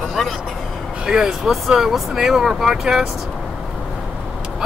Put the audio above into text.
Hey guys, what's the name of our podcast?